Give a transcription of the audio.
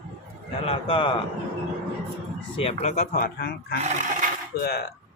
แล้วเราก็ เสียบแล้วก็ถอดทั้งครั้งหนึ่งนะครับเพื่อ